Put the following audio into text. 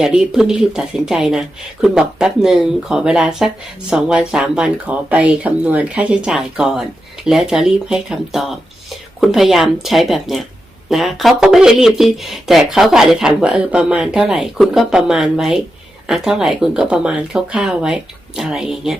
อย่ารีบเพิ่งรีบตัดสินใจนะ คุณบอกแป๊บหนึ่งขอเวลาสัก2 วัน 3 วันขอไปคำนวณค่าใช้จ่ายก่อน แล้วจะรีบให้คำตอบ คุณพยายามใช้แบบเนี้ยนะเขาก็ไม่ได้รีบที่ แต่เขาก็อาจจะถามว่าเออประมาณเท่าไหร่ คุณก็ประมาณไว้อ่ะเท่าไหร่คุณก็ประมาณคร่าวๆไว้อะไรอย่างเงี้ย